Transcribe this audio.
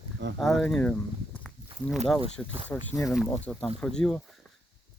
Ale nie wiem, nie udało się czy coś, nie wiem, o co tam chodziło.